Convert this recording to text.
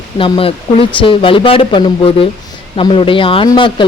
நம்ம குளித்து வழிபாடு பண்ணும்போது நம்மளுடைய ஆன்மாக்கள்.